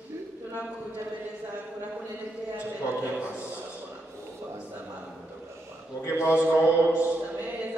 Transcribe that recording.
Tunakuja mbele zako na kunyenyekea To forgive us. Wako na kuomba msamaha kutoka kwako. Forgive us, Lord. Samehe.